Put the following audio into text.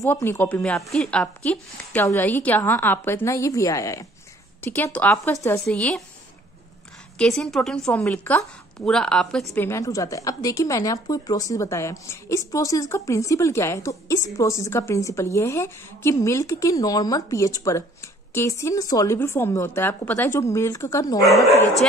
वो अपनी कॉपी में आपकी क्या हो जाएगी, क्या हाँ आपका इतना ये वे आया है, ठीक है। तो आपका इस तरह से ये casein protein from milk का पूरा आपका एक्सपेरिमेंट हो जाता है। अब देखिए मैंने आपको ये प्रोसेस बताया, इस प्रोसेस का प्रिंसिपल क्या है। तो इस प्रोसेस का प्रिंसिपल यह है कि मिल्क के नॉर्मल पीएच पर casein soluble form में होता है। आपको पता है जो मिल्क का नॉर्मल पीएच है।